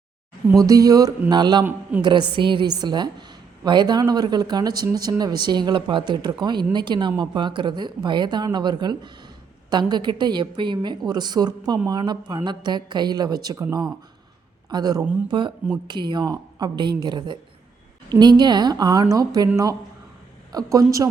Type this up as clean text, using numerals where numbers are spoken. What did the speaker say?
முதியோர் நலம்ங்கிற சீரீஸில் வயதானவர்களுக்கான சின்ன சின்ன விஷயங்களை பார்த்துக்கிட்டு இருக்கோம். இன்றைக்கி நாம் பார்க்குறது வயதானவர்கள் தங்கக்கிட்ட எப்பயுமே ஒரு சொற்பமான பணத்தை கையில் வச்சுக்கணும், அது ரொம்ப முக்கியம் அப்படிங்கிறது. நீங்கள் ஆணோ பெண்ணோ கொஞ்சம்.